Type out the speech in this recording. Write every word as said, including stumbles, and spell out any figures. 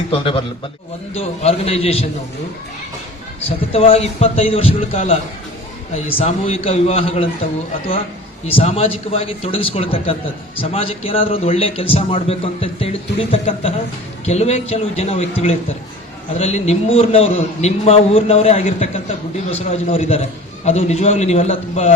ತೊಂದರೆ ಬರಲಿ. ಒಂದು ಆರ್ಗನೈಸೇಷನ್ ಅವರು ಸತತವಾಗಿ ಇಪ್ಪತ್ತೈದು ವರ್ಷಗಳ ಕಾಲ ಈ ಸಾಮೂಹಿಕ ವಿವಾಹಗಳಂಥವು ಅಥವಾ ಈ ಸಾಮಾಜಿಕವಾಗಿ ತೊಡಗಿಸ್ಕೊಳ್ತಕ್ಕಂಥದ್ದು, ಸಮಾಜಕ್ಕೆ ಏನಾದರೂ ಒಂದು ಒಳ್ಳೆಯ ಕೆಲಸ ಮಾಡಬೇಕು ಅಂತ ಹೇಳಿ ತುಡಿತಕ್ಕಂತಹ ಕೆಲವೇ ಕೆಲವು ಜನ ವ್ಯಕ್ತಿಗಳಿರ್ತಾರೆ. ಅದರಲ್ಲಿ ನಿಮ್ಮೂರಿನವರು, ನಿಮ್ಮ ಊರಿನವರೇ ಆಗಿರ್ತಕ್ಕಂಥ ಗುಡ್ಡಿ ಬಸವರಾಜನವರು ಇದ್ದಾರೆ. ಅದು ನಿಜವಾಗ್ಲೂ ನೀವೆಲ್ಲ ತುಂಬ.